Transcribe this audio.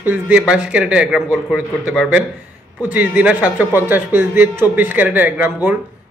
Feels দিয়ে 22 ক্যারেটের 1 গ্রাম gold খরিদ করতে পারবেন। 25 দিনার 750 ফিলস দিয়ে 24 ক্যারেটের 1 গ্রাম গোল্ড।